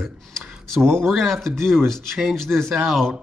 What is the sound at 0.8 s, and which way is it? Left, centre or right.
Speech, right.